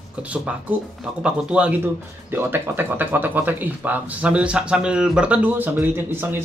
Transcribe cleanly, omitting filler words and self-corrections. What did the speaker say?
Ketusuk paku, paku tua gitu. Diotek otek otek otek otek, ih paku, sambil berteduh, sambil iseng.